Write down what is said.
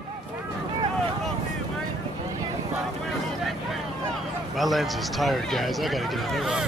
My lens is tired, guys. I gotta get a new one.